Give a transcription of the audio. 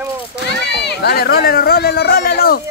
Dale, rólelo, rólelo, rólelo.